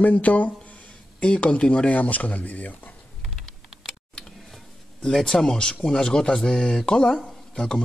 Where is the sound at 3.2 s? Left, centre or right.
Centre.